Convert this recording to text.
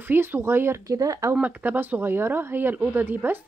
في صغير كده أو مكتبة صغيرة، هي الأوضة دي بس.